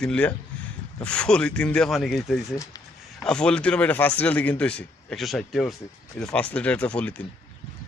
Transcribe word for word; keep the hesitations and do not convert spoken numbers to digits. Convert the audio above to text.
লিয়া পলিথিন দিয়ে পানি খাইতে হইছে। আর পলিথিন এটা ফার্স্ট রিয়াল দিয়ে কিনতে হয়েছে, একশো ষাট টাকা করছে। এই যে ফার্স্ট লিটার একটা পলিথিন।